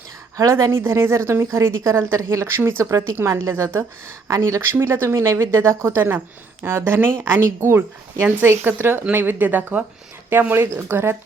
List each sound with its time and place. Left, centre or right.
0.5 s a woman's voice: right
4.3 s a woman's voice: right